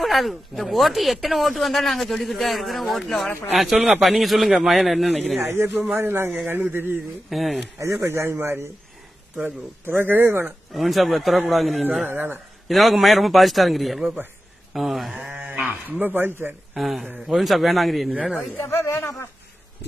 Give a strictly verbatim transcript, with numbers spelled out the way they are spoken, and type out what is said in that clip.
கூடாது. இந்த ஓட்டு எத்தனை ஓட்டு வந்தாலும் நாங்க சொல்லிக்கிட்டே இருக்கிறோம், ஓட்டுல வரக்கூடாது. ஆ, சொல்லுங்க அப்பா, நீங்க சொல்லுங்க, மயன் என்ன நினைக்கிறீங்க? ஐயப்ப மாதிரி நாங்க கண்ணுக்கு தெரியுது. ஆ. ஐயப்ப சாமி மாதிரி துறக்க- துறக்கவே வேணாம். Wine shop திறக்கூடாதுங்கிறீங்க. வேணாம் வேணாம். இதனால உங்க மயன் ரொம்ப பாதிச்சிட்டாருங்கிறீங்க. ரொம்ப ப- ஆ. ரொம்ப பாதிச்சாரு. ஆ. ஒயின் ஷாப் வேணாங்கிறீங்க நீங்க. வேணாம். வேணாம்ப்பா.